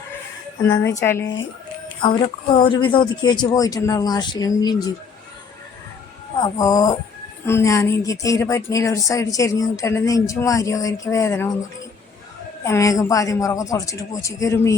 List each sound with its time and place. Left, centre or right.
0.6 s speech: centre
6.3 s speech: centre
12.6 s speech: centre